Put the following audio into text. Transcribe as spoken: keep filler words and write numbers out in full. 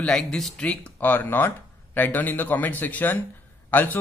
Like this trick or not, write down in the comment section. Also.